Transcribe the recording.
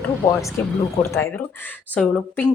ಬಾಯ್ಸ್ಗೆ blue ಕೊಡ್ತಾಯಿದ್ರು. So ಇವಳು pink.